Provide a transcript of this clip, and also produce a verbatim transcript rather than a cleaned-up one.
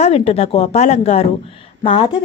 వింటున్న గోపాలం గారు మాధవి.